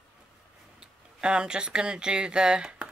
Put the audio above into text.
I'm just going to do the